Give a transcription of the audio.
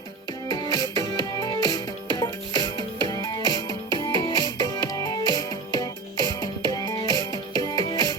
(no speech)